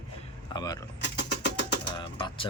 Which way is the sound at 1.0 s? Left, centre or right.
Left.